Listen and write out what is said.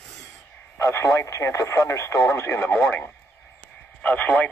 A slight chance of thunderstorms in the morning. A slight